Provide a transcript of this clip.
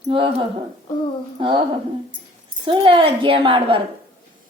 ಓಹೋ ಓಹೋ, ಸುಳ್ಳು ಹೇಳ ಗೇಮ್ ಆಡಬಾರ್ದು.